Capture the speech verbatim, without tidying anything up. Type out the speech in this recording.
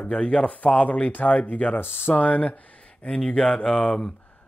You got a fatherly type, you got a son, and you got um,